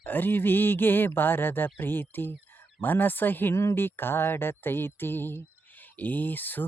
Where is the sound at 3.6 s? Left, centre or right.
Left.